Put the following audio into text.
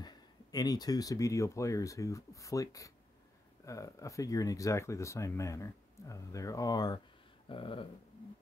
Any two Subbuteo players who flick a figure in exactly the same manner. There are